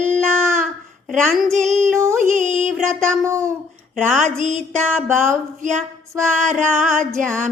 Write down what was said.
రంజిల్లు ఈ వ్రతము రాజిత భవ్య స్వరాజ్యమిచ్చు.